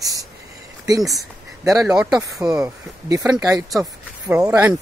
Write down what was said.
Things. There are a lot of different kinds of flora and